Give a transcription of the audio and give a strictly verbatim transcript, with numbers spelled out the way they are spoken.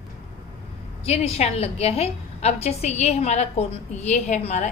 ये निशान लग गया है। अब जैसे ये हमारा कोन, ये है हमारा।